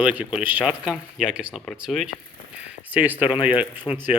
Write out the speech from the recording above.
Великі коліщатка, якісно працюють. З цієї сторони є функція.